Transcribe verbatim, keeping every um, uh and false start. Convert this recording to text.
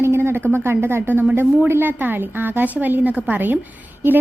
ഇങ്ങനെ നടക്കുമ്പോൾ കണ്ടതാട്ടോ നമ്മുടെ മൂടില്ലാ താളി, ആകാശവല്ലി എന്നൊക്കെ പറയും. ഇല.